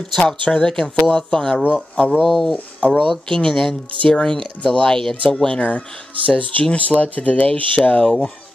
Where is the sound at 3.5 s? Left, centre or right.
Centre.